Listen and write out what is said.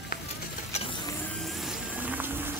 (no speech)